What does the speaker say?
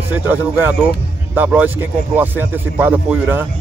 Vocês trazendo o ganhador da Bros. Quem comprou a senha antecipada foi o Irã.